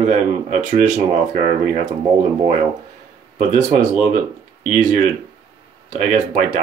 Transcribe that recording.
Than a traditional mouthguard when you have to mold and boil. But this one is a little bit easier to, I guess, bite down.